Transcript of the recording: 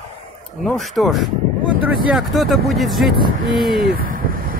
Ну что ж, вот, друзья, кто-то будет жить и